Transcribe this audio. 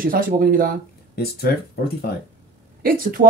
45분입니다. It's 12:45. It's 2.